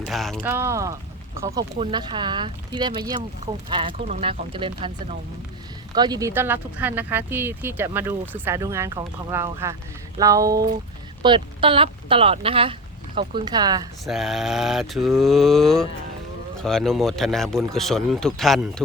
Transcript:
ทาง ก็ ขอขอบคุณนะคะที่ได้มาเยี่ยมโคกหนองนาของเจริญพันธ์สนม ก็ยินดีต้อนรับทุกท่านนะคะที่จะมาดูศึกษาดูงานของเราค่ะ เรา เปิดต้อนรับตลอดนะคะ ขอบคุณค่ะ สาธุ ขออนุโมทนาบุญกุศลทุกท่านทุก